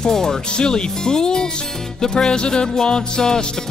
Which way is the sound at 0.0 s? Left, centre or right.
Centre.